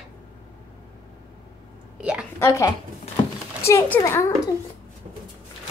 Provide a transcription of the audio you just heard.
Yeah, okay. To the.